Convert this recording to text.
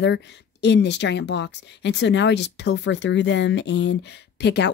In this giant box. And so now I just pilfer through them and pick out.